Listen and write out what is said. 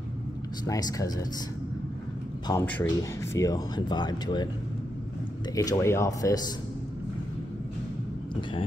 It's nice because it's palm tree feel and vibe to it. The HOA office. Okay.